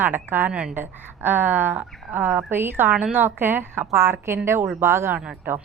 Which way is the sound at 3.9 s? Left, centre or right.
Right.